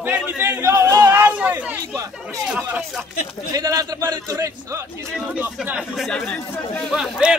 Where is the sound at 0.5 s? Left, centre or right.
Right.